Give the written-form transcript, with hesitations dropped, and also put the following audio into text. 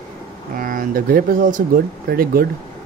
And the grip is also good, pretty good.